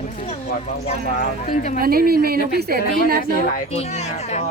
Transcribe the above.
วันนี้มีเมนูพิเศษนะพี่นัทเนาะ หลายคนนะฮะก็